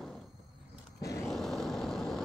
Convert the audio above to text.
(no speech)